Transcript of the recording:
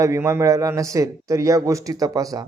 विमा मिळाला नसेल तर या गोष्टी तपासा.